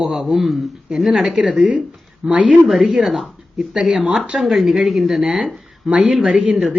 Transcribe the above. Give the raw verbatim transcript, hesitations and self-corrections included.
போகவும் என்ன நடக்கிறது? மயில் வருகிறதாம். இத்தகைய மாற்றங்கள் நிகழ்கின்றன. மயில் வருகின்றது.